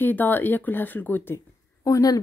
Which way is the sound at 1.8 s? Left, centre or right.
Left.